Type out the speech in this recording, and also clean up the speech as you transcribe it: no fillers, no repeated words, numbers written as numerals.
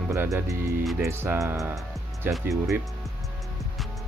Berada di Desa Jatiurip.